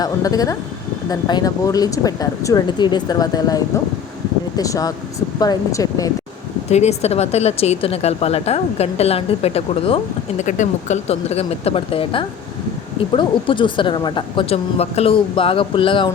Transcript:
ఉన్నది కదా, దానిపైన బోర్లించి పెట్టారు. చూడండి 3 డేస్ తర్వాత ఎలా అయిందో. నేనైతే షాక్, సూపర్ అయింది చట్నీ అయితే. 3 డేస్ తర్వాత ఇలా చేయితోనే కలపాలట, గంట లాంటిది పెట్టకూడదు, ఎందుకంటే ముక్కలు తొందరగా మెత్తబడతాయట. ఇప్పుడు ఉప్పు చూస్తారనమాట. కొంచెం వక్కలు బాగా పుల్లగా.